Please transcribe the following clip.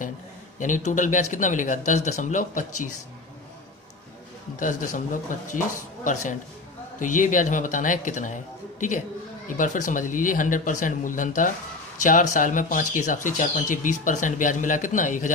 यानी टोटल ब्याज कितना मिलेगा? 10.25%। तो ये ब्याज हमें बताना है कितना है, ठीक है। एक बार फिर समझ लीजिए, 100% मूलधन था, 4 साल में 5 के हिसाब से 4 5 20% ब्याज मिला कितना? 1000।